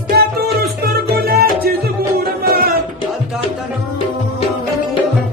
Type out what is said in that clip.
دا تورو سترګو له چې زه ګورم. تا ته.